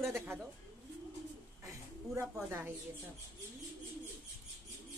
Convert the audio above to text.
पूरा दिखा दो, पूरा पौधा है ये सब।